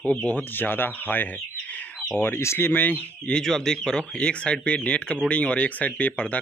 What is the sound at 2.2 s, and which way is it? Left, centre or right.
Speech, left.